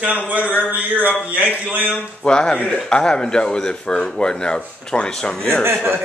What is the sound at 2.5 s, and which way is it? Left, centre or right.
Speech, left.